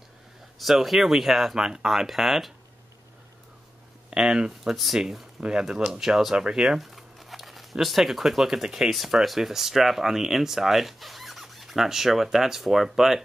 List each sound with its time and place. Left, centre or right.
0.6 s speech: centre
4.1 s speech: centre
6.8 s a sound: centre
7.7 s speech: centre
8.9 s speech: centre